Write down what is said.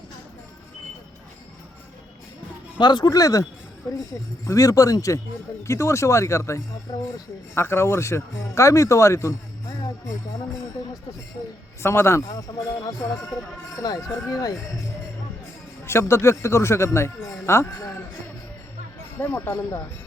महाराज, कुठले आहेत? वीर परिंचे. किती वर्ष वारी करताय? 11 वर्ष. 11 वर्ष. काय मिळतं वारीतून? काय मिळतो? आनंद मिळतोय, मस्त सुख सोय. समाधान. हा, समाधान. हा सोहळा सत्र नाही, स्वर्गीय नाही. शब्दात व्यक्त करू शकत नाही. हा. नाही, नाही. लय मोठा आनंद हा.